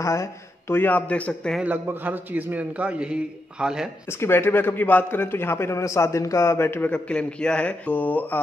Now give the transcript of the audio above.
है। तो ये आप देख सकते हैं लगभग हर चीज़ में इनका यही हाल है। इसकी बैटरी बैकअप की बात करें तो यहाँ पे इन्होंने 7 दिन का battery backup claim किया है। तो